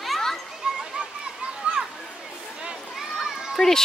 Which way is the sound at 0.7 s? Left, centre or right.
Centre.